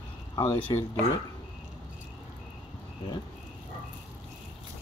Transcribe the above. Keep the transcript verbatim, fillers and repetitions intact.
How they say to do it. Yeah.